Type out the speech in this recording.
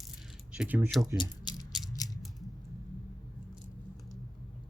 Çekimi çok iyi.